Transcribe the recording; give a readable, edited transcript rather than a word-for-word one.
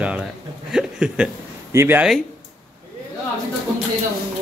है। ये भी आ गई। अभी तो तुम।